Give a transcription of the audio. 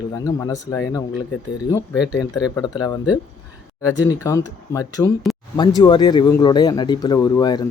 தாங்க மனசிலாயின்னு உங்களுக்கே தெரியும். வேட்டையன் திரைப்படத்தில் வந்து ரஜினிகாந்த் மற்றும் மஞ்சு வாரியர் இவங்களுடைய நடிப்பில் உருவாயிருந்த.